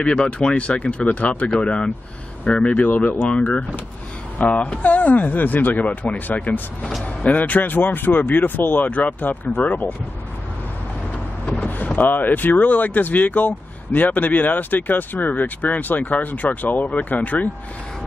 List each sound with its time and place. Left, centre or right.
0.0 s speech: left
0.6 s speech: left
1.0 s speech: left
1.6 s speech: left
2.8 s speech: left
11.6 s speech: left